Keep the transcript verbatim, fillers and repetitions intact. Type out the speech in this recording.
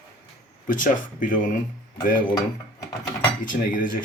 Bıçak bloğunun V kolun içine girecek.